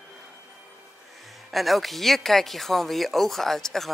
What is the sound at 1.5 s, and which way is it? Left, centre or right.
Speech, centre.